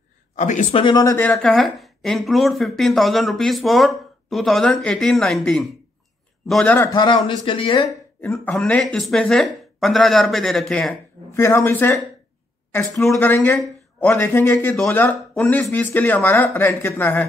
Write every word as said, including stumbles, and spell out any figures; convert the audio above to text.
अभी इसमें भी उन्होंने दे रखा है include fifteen thousand rupees for two thousand eighteen nineteen, दो हजार अठारह उन्नीस के लिए हमने इसमें से पंद्रह हजार रुपए दे रखे हैं। फिर हम इसे एक्सक्लूड करेंगे और देखेंगे कि दो हजार उन्नीस बीस के लिए हमारा रेंट कितना है।